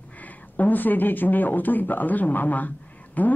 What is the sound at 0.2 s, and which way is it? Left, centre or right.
A woman's voice, left.